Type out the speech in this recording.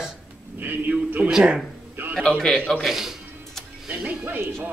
Can you do it? Okay. Then make way for.